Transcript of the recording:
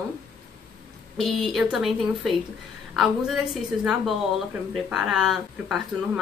E eu também tenho feito alguns exercícios na bola pra me preparar pro parto normal.